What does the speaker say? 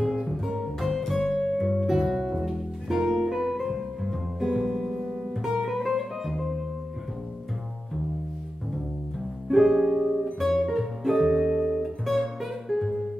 (no speech)